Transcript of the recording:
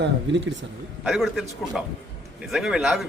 వినికిడి సార్. అది కూడా తెలుసుకుంటాం. నిజంగా వీళ్ళ.